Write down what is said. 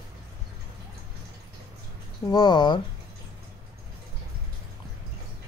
Were.